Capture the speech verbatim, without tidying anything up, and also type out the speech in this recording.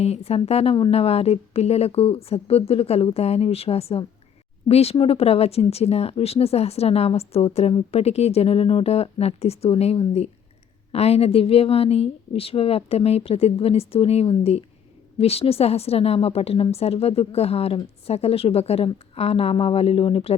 సంతానం ఉన్నవారి పిల్లలకు సద్బుద్ధులు కలుగుతాయని విశ్వాసం. భీష్ముడు ప్రవచించిన విష్ణు సహస్రనామ స్తోత్రం ఇప్పటికీ జనుల నోట నర్తిస్తూనే ఉంది. ఆయన దివ్యవాణి విశ్వవ్యాప్తమై ప్రతిధ్వనిస్తూనే ఉంది. విష్ణు సహస్రనామ పఠనం సర్వదుఃఖహారం, సకల శుభకరం. ఆ నామావళిలోని.